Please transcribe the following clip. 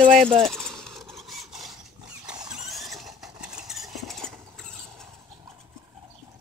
The way, but.